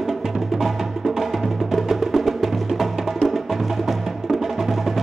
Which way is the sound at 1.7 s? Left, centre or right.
Centre.